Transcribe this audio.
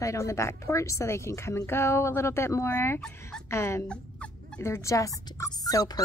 On the back porch so they can come and go a little bit more. They're just so perfect.